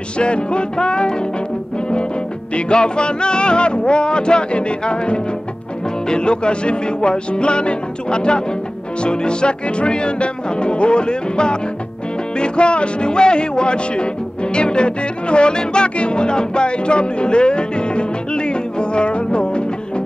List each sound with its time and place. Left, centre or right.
0.2 s music: left
2.5 s music: left